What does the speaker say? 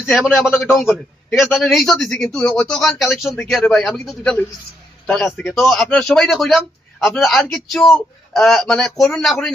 হ্যাঁ, মনে হয় আমার লগে ঢং করে, ঠিক আছে? তাহলে রেইজও দিছি, কিন্তু অতখান কালেকশন দেখি আরে ভাই, আমি কিন্তু দুইটা লই দিছি তার কাছ থেকে। তো আপনারা সবাই কইলাম, আপনারা আর কিচ্ছু মানে করুন না করুন।